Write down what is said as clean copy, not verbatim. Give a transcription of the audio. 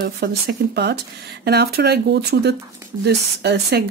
for the second part. And after I go through this